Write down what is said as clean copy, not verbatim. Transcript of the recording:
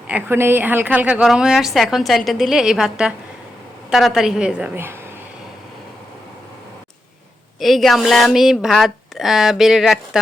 এখন এই হালকা হালকা গরম হয়ে আসছে, এখন চালটা দিলে এই ভাতটা তাড়াতাড়ি হয়ে যাবে। এই গামলা আমি ভাত বেড়ে রাখতাম।